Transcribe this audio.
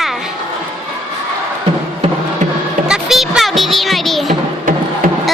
กาแฟเป่าดีๆหน่อยดิ